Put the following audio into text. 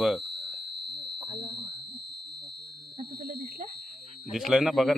बघ. आता तुला दिसला? दिसलाय ना, बघा.